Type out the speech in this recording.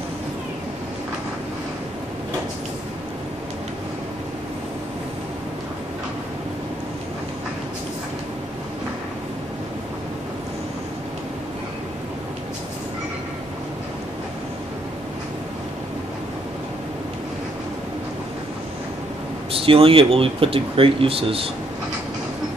Steel ingot will be put to great uses.